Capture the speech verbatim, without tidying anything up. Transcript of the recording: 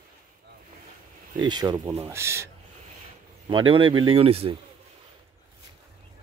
এই সর্বনাশ, মাটি মানে বিল্ডিংও নিচ্ছে।